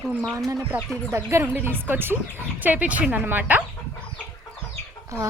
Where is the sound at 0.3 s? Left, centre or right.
Right.